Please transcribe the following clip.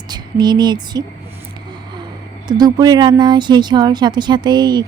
নিয়ে নিয়েছি। তো দুপুরে রান্না শেষ হওয়ার সাথে সাথেই।